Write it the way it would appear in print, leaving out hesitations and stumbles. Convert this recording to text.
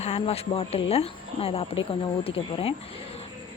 Hand wash பாட்டிலில் நான் இதை அப்படியே கொஞ்சம் ஊற்றிக்க போகிறேன்.